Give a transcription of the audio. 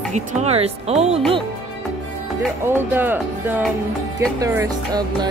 Guitars. Oh, look. They're all the guitarists of.